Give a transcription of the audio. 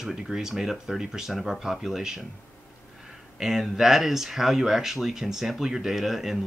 Degrees made up 30% of our population. And that is how you actually can sample your data in